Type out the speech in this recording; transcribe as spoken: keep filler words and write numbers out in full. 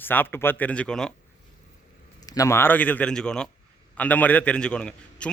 சாப்பிட்டு பார்த்து தெரிஞ்சுக்கணும், நம்ம ஆரோக்கியத்தில் தெரிஞ்சுக்கணும், அந்த மாதிரி தான் தெரிஞ்சுக்கணுங்க. சும்மா.